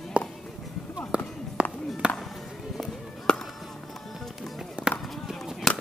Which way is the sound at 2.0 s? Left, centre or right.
Right.